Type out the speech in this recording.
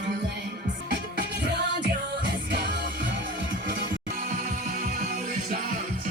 Radio SK.